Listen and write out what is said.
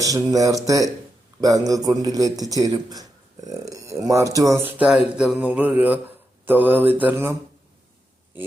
നേരത്തെ ബാങ്ക് അക്കൗണ്ടിൽ എത്തിച്ചേരും. മാർച്ച് മാസത്തെ 1600 രൂപ തുക വിതരണം.